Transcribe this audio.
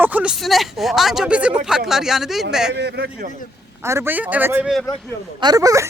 Okul üstüne anca bizi bu paklar yani, değil mi? Arabayı böyle bırakmayalım. Arabayı evet. Arabayı böyle bırakmayalım. Araba.